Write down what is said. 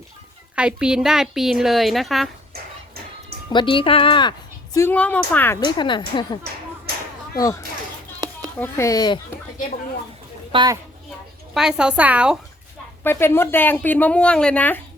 ใครปีนได้ปีนเลยนะคะ สวัสดีค่ะ ซื้อเงาะมาฝากด้วยค่ะนะ โอ้ โอเค ไป ไปสาวๆ ไปเป็นมดแดงปีนมะม่วงเลยนะ